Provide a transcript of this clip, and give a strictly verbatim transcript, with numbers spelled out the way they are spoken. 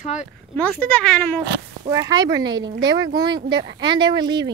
Most of the animals were hibernating. They were going there and they were leaving.